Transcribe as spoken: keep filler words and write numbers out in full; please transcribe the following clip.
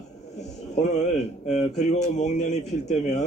오늘 그리고 목련이 필 때면.